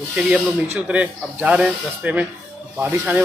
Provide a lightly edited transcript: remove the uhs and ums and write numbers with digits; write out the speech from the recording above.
उसके लिए हम लोग नीचे उतरे, अब जा रहे हैं। रास्ते में बारिश आने।